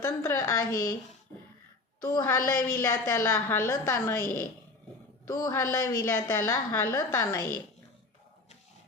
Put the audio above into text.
स्वतंत्र आहे. तू हलविल्या त्याला हालता न ये, तू हलविल्या त्याला हालता न ये.